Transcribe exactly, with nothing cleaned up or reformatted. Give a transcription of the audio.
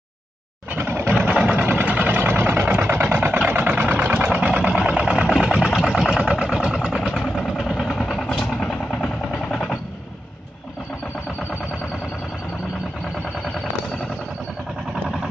(no speech)